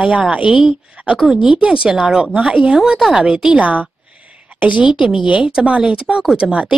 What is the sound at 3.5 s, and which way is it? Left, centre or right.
A woman's voice, right.